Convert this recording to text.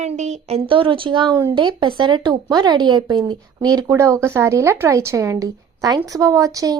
అండి, ఎంతో రుచిగా ఉండే పెసరట్టు ఉప్మా రెడీ అయిపోయింది. మీరు కూడా ఒకసారి ఇలా ట్రై చేయండి. Thanks for watching.